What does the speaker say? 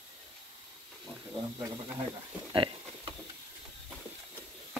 Agora pega pra carregar. É.